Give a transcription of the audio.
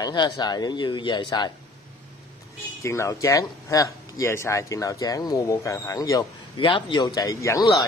Ha, xài nếu như về xài chừng nào chán ha, về xài chừng nào chán mua bộ càng thẳng vô gáp vô chạy dẫn lời.